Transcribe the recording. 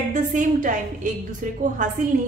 At the same time एक दूसरे को हासिल नहीं।